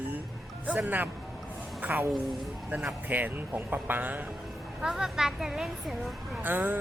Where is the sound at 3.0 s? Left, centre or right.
Right.